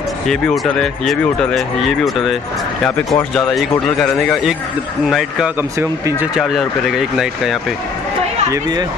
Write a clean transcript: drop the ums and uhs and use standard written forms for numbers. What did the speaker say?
ये भी होटल है, ये भी होटल है, ये भी होटल है। यहाँ पे कॉस्ट ज़्यादा है। एक होटल का रहने का एक नाइट का कम से कम 3 से 4 हज़ार रुपये रहेगा एक नाइट का यहाँ पे। ये भी है।